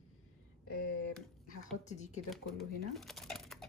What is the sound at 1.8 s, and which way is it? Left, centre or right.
Speech, left.